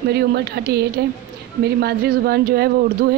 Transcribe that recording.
मेरी उम्र 38 है। मेरी मादरी ज़ुबान जो है वो उर्दू है।